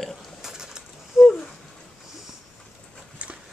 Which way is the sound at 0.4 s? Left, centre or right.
Centre.